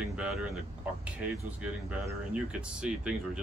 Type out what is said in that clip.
Better, and the arcades was getting better, and you could see things were just.